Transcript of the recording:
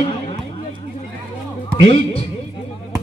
8।